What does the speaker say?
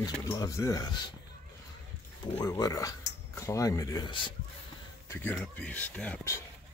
Would love this. Boy, what a climb it is to get up these steps.